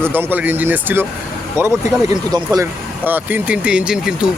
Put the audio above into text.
দমকলের ইঞ্জিন এসেছিল। পরবর্তীকালে কিন্তু দমকলের তিনটি ইঞ্জিন কিন্তু।